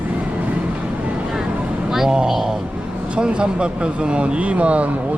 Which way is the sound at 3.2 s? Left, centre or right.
Right.